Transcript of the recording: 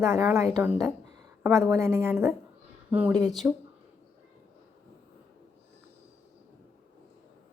ധാരാളമായിട്ടുണ്ട്. അപ്പോൾ അതുപോലെ തന്നെ ഞാനിത് മൂടി വെച്ചു.